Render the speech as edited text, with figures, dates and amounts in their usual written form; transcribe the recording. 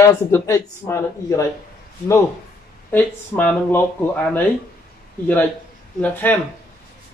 សង្កត់ x ស្មើនឹង y នោះ x ស្មើនឹងលោកគោ a នៃ y លក្ខខណ្ឌ។